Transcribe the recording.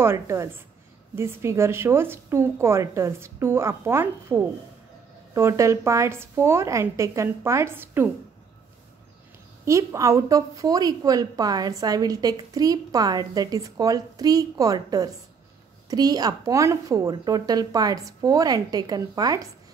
Quarters. This figure shows 2 quarters, 2 upon 4. Total parts 4 and taken parts 2. If out of 4 equal parts I will take 3 parts, that is called 3 quarters. 3 upon 4. Total parts 4 and taken parts.